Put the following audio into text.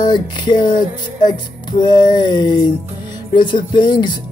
I can't explain. There's the things.